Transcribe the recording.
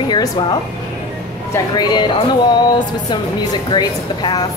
Here as well. Decorated on the walls with some music greats of the past.